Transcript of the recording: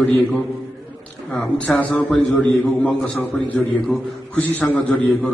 जोडिएको, उत्साहसँग पनि जोडिएको, उमङ्गसँग पनि जोडिएको, खुसीसँग जोडिएको।